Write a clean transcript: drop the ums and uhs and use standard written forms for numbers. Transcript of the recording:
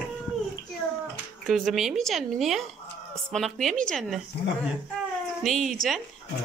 Gözleme yemeyeceksin mi? Niye? Ispanaklı yemeyeceksin mi? Ne yiyeceksin?